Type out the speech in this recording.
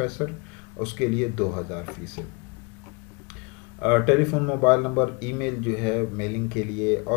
उसके लिए 2000 फ़ीस है। Telephone, mobile number, email जो है मेलिंग के लिए।